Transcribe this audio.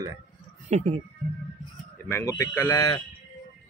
है, ये mango pickle है।